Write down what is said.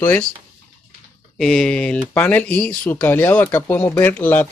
Esto es el panel y su cableado. Acá podemos ver la